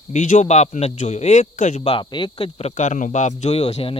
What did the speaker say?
બીજો બાપ નથી જોયો. એક જ બાપ, એક જ પ્રકારનો બાપ જોયો છે. અને